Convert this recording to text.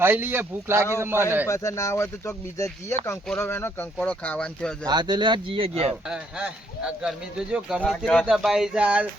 ખાઈ લઈએ, ભૂખ લાગી છે મને. પછી ના હોય તો ચોક બીજે જઈએ, કંકોરો વેનો કંકોરો ખાવાનું થયો છે. હા, તો લે જઈએ ઘેર. હા, આ ગરમી જોજો, ગરમી કેટલી દબાઈ છે. આ.